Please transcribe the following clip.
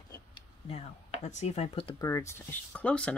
Now, let's see if I put the birds close enough.